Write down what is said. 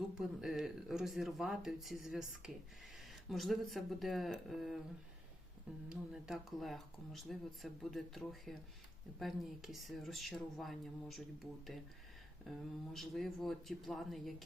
Розірвати ці зв'язки. Можливо, це буде ну, не так легко, можливо, це буде трохи певні якісь розчарування можуть бути. Можливо, ті плани, які